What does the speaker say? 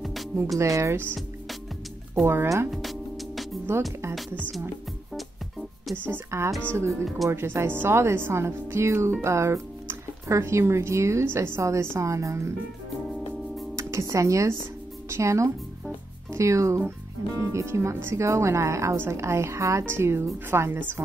Mugler's Aura. Look at this one. This is absolutely gorgeous. I saw this on a few perfume reviews. I saw this on Ksenia's channel maybe a few months ago, and I was like, I had to find this one.